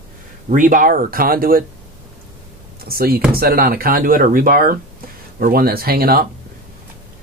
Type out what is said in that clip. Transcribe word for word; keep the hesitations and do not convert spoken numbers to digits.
Rebar or conduit. So you can set it on a conduit or rebar or one that's hanging up.